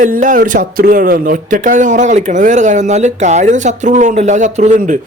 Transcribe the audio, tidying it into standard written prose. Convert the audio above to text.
എല്ലാവരും ഒരു ശത്രുതയുണ്ട്. ഒറ്റക്കായി നോറ കളിക്കണം വേറെ കാര്യം. എന്നാലും കാര്യം ശത്രു ഉള്ളതുകൊണ്ട് എല്ലാ ശത്രുത ഉണ്ട്.